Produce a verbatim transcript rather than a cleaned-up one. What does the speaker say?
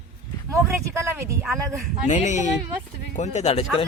मोगऱ्याची कलम आहे ती अलग. नाही नाही कोणत्या झाडाची कलम?